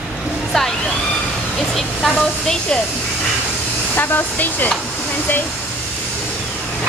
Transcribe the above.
Side. It's a double station. Double station. You can see.